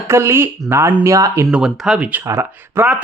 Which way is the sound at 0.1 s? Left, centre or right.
Right.